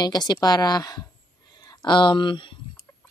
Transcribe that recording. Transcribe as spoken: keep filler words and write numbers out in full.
Kasi para um,